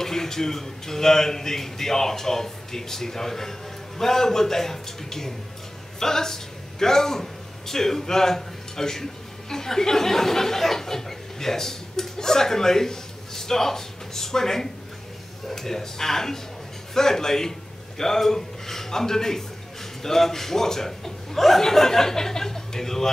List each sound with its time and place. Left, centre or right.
0.0 s a man's voice: centre